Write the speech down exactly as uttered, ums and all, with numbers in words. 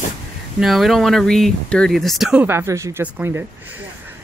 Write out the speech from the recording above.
No, we don't want to re-dirty the stove after she just cleaned it. Yeah.